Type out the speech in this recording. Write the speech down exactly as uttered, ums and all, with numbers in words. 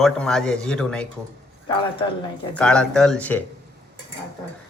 લોટમાં આજે જીરું નાખ્યું. કાળા તલ નાખ્યા. કાળા તલ છે. કાળા તલ.